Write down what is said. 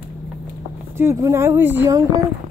Dude, when I was younger,